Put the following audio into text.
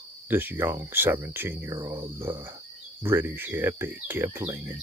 This young 17-year-old British hippie, Kipling, in